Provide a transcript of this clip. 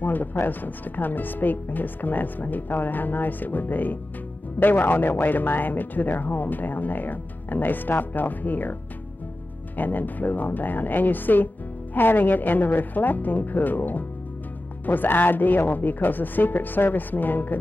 One of the presidents to come and speak for his commencement. He thought how nice it would be. They were on their way to Miami to their home down there, and they stopped off here and then flew on down. And you see, having it in the reflecting pool was ideal because the Secret Service men could